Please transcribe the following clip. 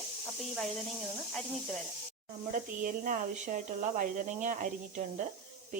അപ്പോൾ ഈ വഴുതനങ്ങ ഒന്ന് അരിഞ്ഞിട്ട് വരാം. നമ്മുടെ തീയലിന് ആവശ്യമായിട്ടുള്ള വഴുതനങ്ങ അരിഞ്ഞിട്ടുണ്ട്.